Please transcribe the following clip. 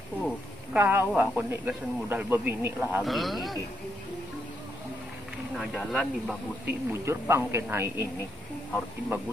Oh, kawa aku nih gasan modal babini lagi. Nah, jalan dibagusi bujur pang kena ini. Harus dibagusi.